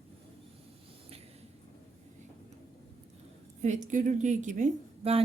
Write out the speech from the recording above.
Evet, görüldüğü gibi ben